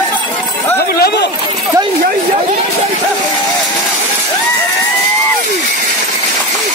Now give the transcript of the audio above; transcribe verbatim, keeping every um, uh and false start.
లేపు.